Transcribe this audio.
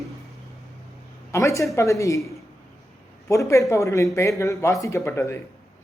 அமைச்சர் பதவி பொறுப்பேற்பவர்களின் பெயர்கள் வாசிக்கப்பட்டது.